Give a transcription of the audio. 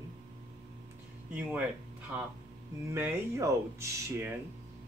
因为他没有钱。